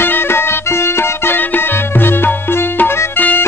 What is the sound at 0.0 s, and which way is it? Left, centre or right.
Music, left.